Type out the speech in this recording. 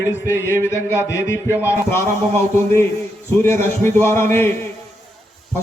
విడిస్తే ఏ విధంగా దేదీప్యమానం ప్రారంభమవుతుంది, సూర్యరశ్మి ద్వారానే.